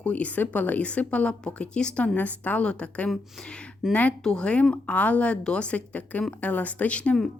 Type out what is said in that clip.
І сипала, і сипала, поки тісто не стало таким не тугим, але досить таким еластичним.